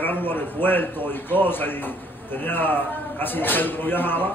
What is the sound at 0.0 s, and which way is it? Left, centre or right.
A man's voice, left.